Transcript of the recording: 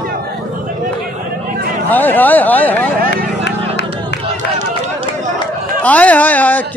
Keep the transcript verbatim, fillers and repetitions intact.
हाय हाय हाय हाय हाय हाय हाय।